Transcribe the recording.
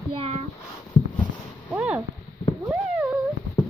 Yeah. Whoa. Whoa.